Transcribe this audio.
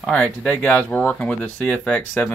Alright, today guys, we're working with the CFX